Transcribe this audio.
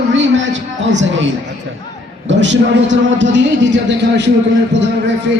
Rematch once again. ঘোষণা অবস্থার মধ্য দিয়ে দ্বিতীয় খেলা শুরু করলেন প্রধান রেফারি।